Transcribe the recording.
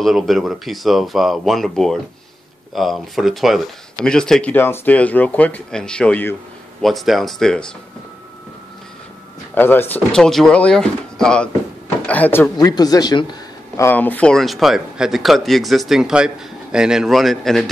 A little bit with a piece of Wonderboard for the toilet. Let me just take you downstairs real quick and show you what's downstairs. As I told you earlier, I had to reposition a 4-inch pipe. Had to cut the existing pipe and then run it an